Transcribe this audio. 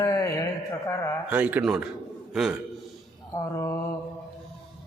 ಹೇಳಿದ ಪ್ರಕಾರ. ಹಾಂ, ಈ ಕಡೆ ನೋಡ್ರಿ. ಹಾಂ. ಅವರು.